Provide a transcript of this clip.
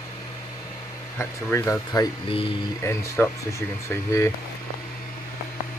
Had to relocate the end stops, as you can see here.